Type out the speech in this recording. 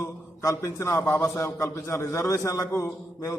కల్పించిన బాబాసాహెబ్ కల్పించిన రిజర్వేషన్లకు మేము.